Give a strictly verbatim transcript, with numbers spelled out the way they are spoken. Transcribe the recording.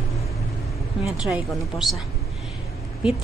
यहाँ ट्राई गर्नुपर्छ। भित्र।